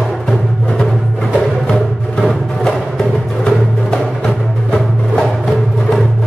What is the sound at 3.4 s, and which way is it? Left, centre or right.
Music, centre.